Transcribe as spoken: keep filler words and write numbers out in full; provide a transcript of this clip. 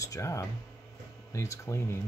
Job. Needs cleaning.